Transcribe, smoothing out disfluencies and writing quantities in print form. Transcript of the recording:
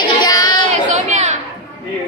Soumya.